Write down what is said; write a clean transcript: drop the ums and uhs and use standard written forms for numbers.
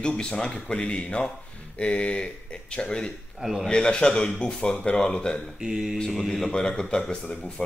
Dubbi sono anche quelli lì, no? E, cioè, voglio dire, Allora, gli hai lasciato il buffo però all'hotel. Se può dirlo, puoi raccontare questa del buffo.